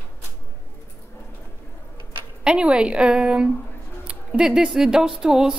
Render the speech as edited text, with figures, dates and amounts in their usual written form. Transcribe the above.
Anyway, those tools.